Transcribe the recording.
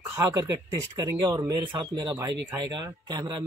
खा करके टेस्ट करेंगे और मेरे साथ मेरा भाई भी खाएगा। कैमरा।